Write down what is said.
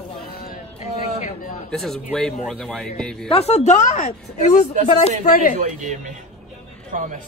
This is way more than what I gave you. That's a dot. It was, but I spread it. What you gave me. Promise.